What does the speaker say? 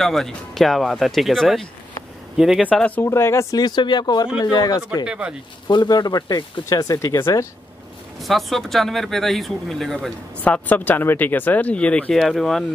भाजी। क्या बात है, ठीक है सर। ये देखिए सारा सूट रहेगा, स्लीव्स पे भी आपको वर्क मिल जाएगा इसके, फुल प्योर दुपट्टे कुछ ऐसे, ठीक है सर। 795 रुपए का ही सूट मिलेगा भाजी। 795, ठीक है सर। ये देखिए एवरीवन।